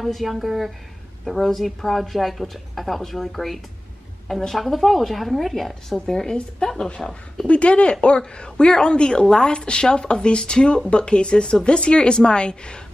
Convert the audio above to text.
I was younger, The Rosie Project, which I thought was really great, and The Shock of the Fall, which I haven't read yet. So there is that little shelf. We did it! Or we are on the last shelf of these two bookcases. So this here is my